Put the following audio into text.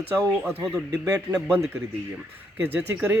ચર્ચાઓ અથવા તો ડિબેટને બંધ કરી દઈએ કે જેથી કરી.